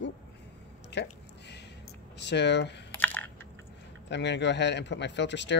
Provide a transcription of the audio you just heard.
Ooh. Okay. So I'm going to go ahead and put my filter